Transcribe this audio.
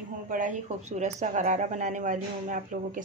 हूँ। बड़ा ही खूबसूरत सा गरारा बनाने वाली हूँ मैं आप लोगों के।